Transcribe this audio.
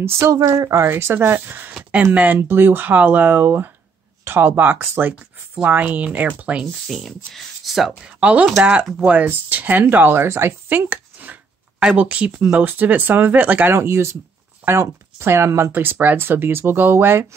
Silver, I already said that. And then blue hollow tall box, like flying airplane theme. So all of that was $10. I think I will keep most of it. Some of it, like I don't plan on monthly spreads, so these will go away.